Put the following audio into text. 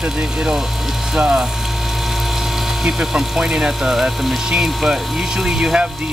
Because it's keep it from pointing at the machine. But usually you have the